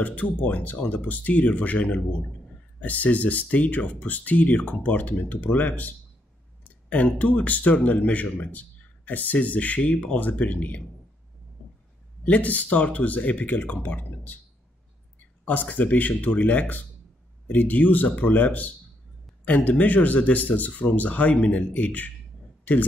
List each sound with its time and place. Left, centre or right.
0.0 s speech: left
12.3 s speech: left
15.4 s speech: left